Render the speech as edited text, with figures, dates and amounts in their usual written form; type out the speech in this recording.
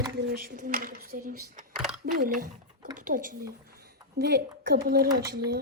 Açıldığını da göstereyim size. Böyle kaputu açılıyor. Ve kapıları açılıyor.